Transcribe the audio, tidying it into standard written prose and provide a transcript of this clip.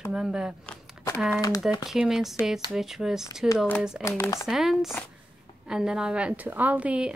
Remember. And the cumin seeds, which was $2.80. And then I went to Aldi.